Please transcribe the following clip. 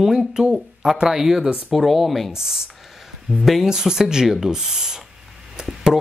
Muito atraídas por homens bem-sucedidos.